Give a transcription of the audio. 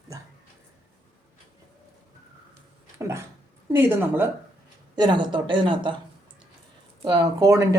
കണ്ടോ? ഇനി ഇത് നമ്മൾ ഇതിനകത്ത് കോണിന്റെ.